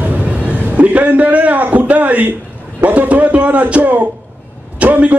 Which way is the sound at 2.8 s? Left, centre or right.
Right.